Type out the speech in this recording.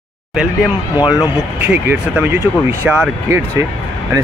Palladium મોલનો મુખ્ય gate છે. તમે જોઈ શકો, વિશાળ ગેટ છે અને.